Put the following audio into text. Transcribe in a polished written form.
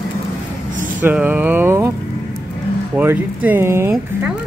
So, what do you think? That was